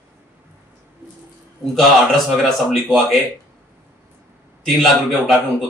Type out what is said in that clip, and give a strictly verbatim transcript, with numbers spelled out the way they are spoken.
उनका एड्रेस वगैरह सब लिखवा के तीन लाख रुपया उठा के उनको।